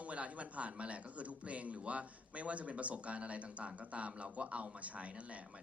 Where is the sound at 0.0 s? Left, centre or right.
Right.